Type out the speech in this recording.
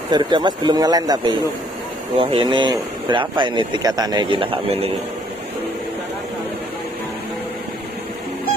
Garuda Mas belum ngelen tapi. Wah, ini berapa ini tiketannya gini ini?